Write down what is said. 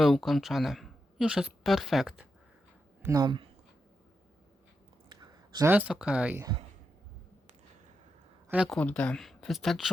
Ukończone. Już jest perfekt. No. Że jest okej. Ale kurde, wystarczyło.